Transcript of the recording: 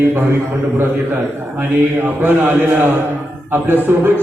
भाविक पंढरपुरात येतात आणि आपण आलेला आपल्या सोबत.